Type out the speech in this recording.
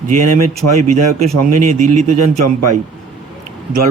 জেএমএমের 6 বিধায়ককে সঙ্গে নিয়ে দিল্লিতে যান চম্পাই।